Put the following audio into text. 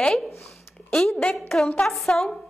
E decantação.